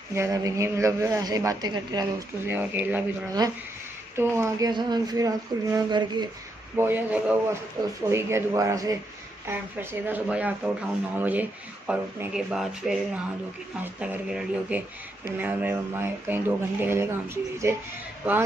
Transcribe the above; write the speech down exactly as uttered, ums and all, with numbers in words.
ज़्यादा भी नहीं, मतलब ऐसे ही बातें करते रहा दोस्तों से और खेला भी थोड़ा सा। तो आ गया था। फिर रात को डिनर करके बहुत ज़्यादा थका हुआ था तो सो ही गया दोबारा से। एंड फिर सीधा सुबह जाकर उठा हूँ नौ बजे, और उठने के बाद फिर नहा धो के नाश्ता करके रेडी होके फिर मैं और मेरे मम्मा कहीं दो घंटे के लिए काम से गए थे वहाँ।